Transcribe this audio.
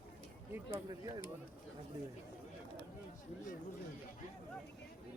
NEET வாக்கில் இருக்கியா? அப்படி.